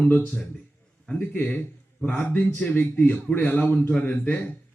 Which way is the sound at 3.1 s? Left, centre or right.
Left.